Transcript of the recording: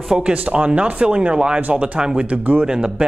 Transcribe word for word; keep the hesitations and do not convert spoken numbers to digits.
Focused on not filling their lives all the time with the good and the best.